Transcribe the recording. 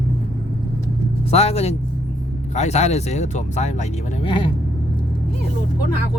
ซ้ายก็ยัง ขายซ้ายเลยเสียก็ถ่วมซ้ายไหลหนีมาได้ไหม นี่หลุดค้นหาคน